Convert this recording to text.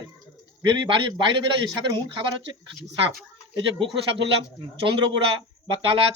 বেরিয়ে বাইরে বেরোয়। এই সাপের মূল খাবার হচ্ছে সাপ। এই যে গোখরো সাপ ধরলাম, চন্দ্রবোড়া বা কালাচ।